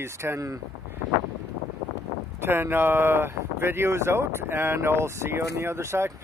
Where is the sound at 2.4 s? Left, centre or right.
Right.